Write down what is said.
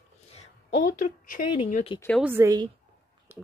Outro cheirinho aqui que eu usei.